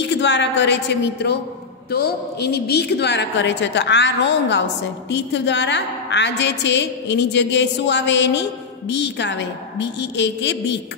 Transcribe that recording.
દ્વારા કરે છે મિત્રો. તો એની બીક દ્વારા કરે છે, તો આ રોંગ આવશે. ટીથ દ્વારા આ જે છે એની જગ્યાએ શું આવે? એની બીક આવે. BEAK, beak.